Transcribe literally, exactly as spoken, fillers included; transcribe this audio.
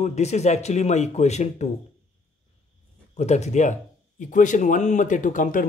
This is actually my equation two. ಗೊತ್ತಾಗ್ತಿದೆಯಾ? Equation one ಮತ್ತು to compare.